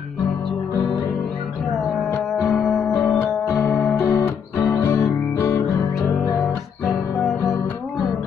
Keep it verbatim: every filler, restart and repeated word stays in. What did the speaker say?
Curiga. Jelas tanpa ada guna.